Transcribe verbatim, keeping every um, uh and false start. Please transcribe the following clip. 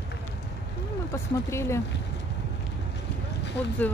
Ну, мы посмотрели отзывы.